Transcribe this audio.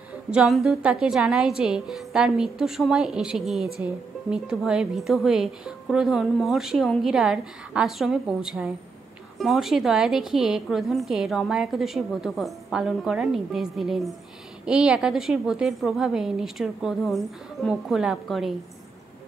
যমদূত তাকে জানায় যে তার মৃত্যুর সময় এসে গিয়েছে। মৃত্যু ভয়ে ভীত হয়ে ক্রোধন মহর্ষি অঙ্গিরার আশ্রমে পৌঁছায়। মহর্ষি দয়া দেখিয়ে ক্রোধনকে রমা একাদশীর ব্রত পালন করার নির্দেশ দিলেন। এই একাদশীর ব্রতের প্রভাবে নিষ্ঠুর ক্রোধন মোক্ষ লাভ করে।